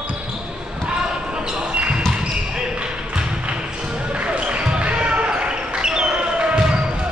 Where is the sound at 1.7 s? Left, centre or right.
Right.